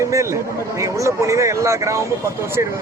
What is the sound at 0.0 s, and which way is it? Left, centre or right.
Speech, right.